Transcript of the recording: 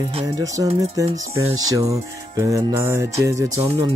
Had something special, but I did it on.